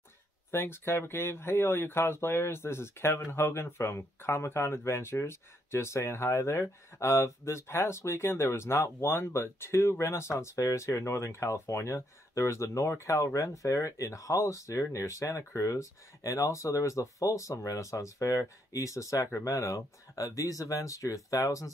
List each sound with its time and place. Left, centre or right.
0.5 s speech: left